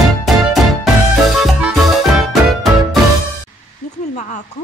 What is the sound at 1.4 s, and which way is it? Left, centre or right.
Music, centre.